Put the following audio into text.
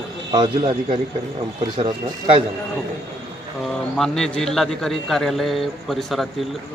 जिल्हाधिकारी परिसरात काय झालं? माननीय जिल्हाधिकारी कार्यालय परिसरातील.